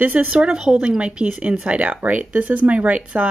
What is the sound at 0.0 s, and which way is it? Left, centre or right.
A woman's voice, right.